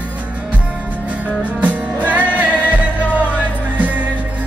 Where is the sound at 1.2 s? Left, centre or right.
Right.